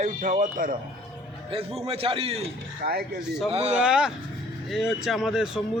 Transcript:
उठावत रह। फेसबुक में ছাড়ি। काहे के लिए? শম্ভুদা, এই হচ্ছে আমাদের শম্ভু।